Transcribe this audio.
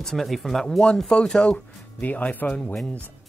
Ultimately, from that one photo, the iPhone wins.